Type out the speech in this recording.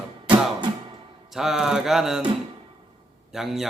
Down. 자가는 양양.